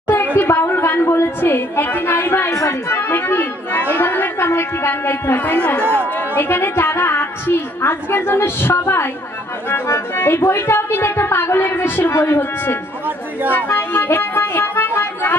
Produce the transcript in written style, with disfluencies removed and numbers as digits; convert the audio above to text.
একটি বাউল গান বলেছে, একদিন আইবা আইবারে নাকি, এই ধরনের তো আমরা একটি গান গাইতে হয়, তাই না? এখানে যারা আছি আজকের জন্য সবাই, এই বইটাও কিন্তু একটা পাগলের বেশের বই হচ্ছে।